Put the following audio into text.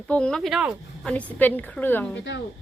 ปรุงเนาะพี่น้อง อันนี้สิเป็นเครื่อง เจ้า